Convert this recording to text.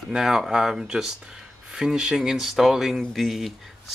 Now I'm just finishing installing the